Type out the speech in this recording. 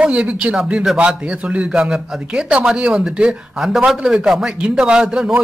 Eviction அப்படின்ற வார்த்தையை சொல்லியிருக்காங்க. அதுக்கேற்ற மாதிரியே வந்துட்டு அந்த வாரத்துல வைக்காம இந்த வாரத்துல நோ